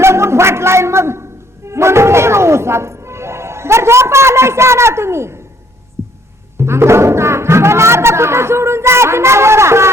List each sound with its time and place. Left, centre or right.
0.0 s a sound: right
6.0 s heart sounds: right
6.6 s speech: right